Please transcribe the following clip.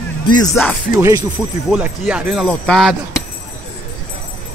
Desafio Reis do Futebol aqui, arena lotada.